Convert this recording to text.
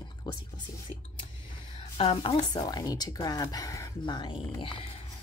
We'll see, we'll see, we'll see. Also, I need to grab my